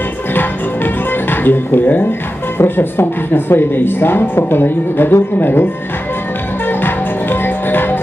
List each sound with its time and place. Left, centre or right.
1.3 s speech: left
6.7 s music: left